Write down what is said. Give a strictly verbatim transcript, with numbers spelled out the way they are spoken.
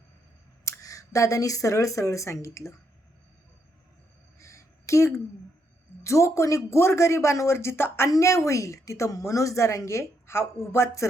दादांनी सरळ सरळ सांगितलं की जो कोणी गोरगरिबांवर जिथं अन्याय होईल तिथं मनोज जरांगे हा उभाच.